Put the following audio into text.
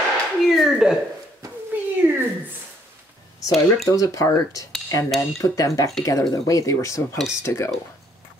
Weird. Beards. So I ripped those apart and then put them back together the way they were supposed to go.